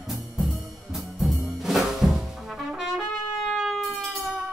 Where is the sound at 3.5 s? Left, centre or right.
Centre.